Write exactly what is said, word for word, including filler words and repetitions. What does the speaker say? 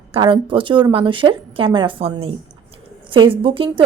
কারণ প্রচুর মানুষের ক্যামেরা ফোন নেই। ফেসবুকিং তো।